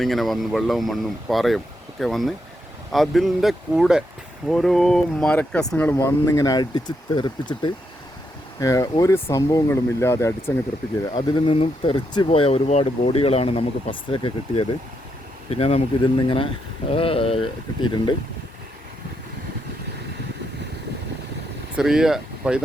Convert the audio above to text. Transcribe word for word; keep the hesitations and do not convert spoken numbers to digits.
ഇങ്ങനെ വന്ന് വെള്ളവും മണ്ണും പാറയും ഒക്കെ വന്ന് അതിന്റെ കൂടെ ഓരോ മരക്കഷ്ണങ്ങളും വന്നിങ്ങനെ അടിച്ച് തെറിപ്പിച്ചിട്ട് ഏഹ്, ഒരു സംഭവങ്ങളും ഇല്ലാതെ അടിച്ചങ്ങ് തെറിപ്പിക്കുക. അതിൽ നിന്നും തെറിച്ച് പോയ ഒരുപാട് ബോഡികളാണ് നമുക്ക് ഫസ്റ്റിലൊക്കെ കിട്ടിയത്. പിന്നെ നമുക്കിതിൽ നിന്നിങ്ങനെ ഏഹ്, കിട്ടിയിട്ടുണ്ട്. ചെറിയ പൈത.